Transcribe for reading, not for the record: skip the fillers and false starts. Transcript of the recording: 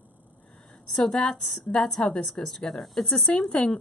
So that's how this goes together. It's the same thing.